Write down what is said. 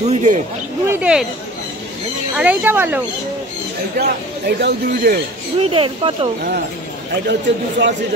2.5। 2.5। আর এইটা বলো? এইটাও 2.5। 2.5। কত? হ্যাঁ, এটা হচ্ছে 280।